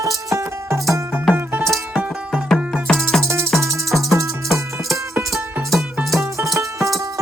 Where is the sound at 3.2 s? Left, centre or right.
Right.